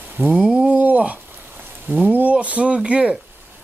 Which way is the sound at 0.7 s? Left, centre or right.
Right.